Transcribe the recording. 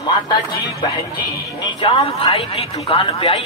माता जी, बहन जी, निजाम भाई की दुकान पे आइए।